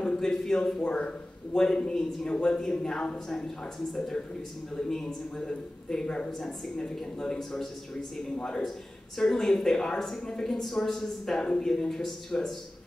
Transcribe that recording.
A good feel for what it means, you know, what the amount of cyanotoxins that they're producing really means and whether they represent significant loading sources to receiving waters. Certainly, if they are significant sources, that would be of interest to us.